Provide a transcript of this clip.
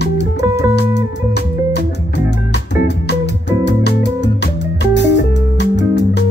(no speech)